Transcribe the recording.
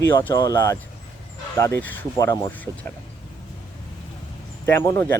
অচল আজ তাদের সুপরামর্শ ছাড়া। তেমনও যেন।